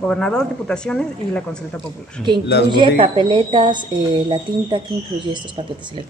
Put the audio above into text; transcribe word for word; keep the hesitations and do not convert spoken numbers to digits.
Gobernador, diputaciones y la consulta popular. Que incluye papeletas, eh, la tinta, ¿qué incluye estos paquetes electorales?